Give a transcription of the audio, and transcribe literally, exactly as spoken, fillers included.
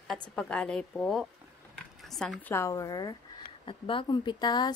At sa pag-alay po, sunflower at bagong pitas.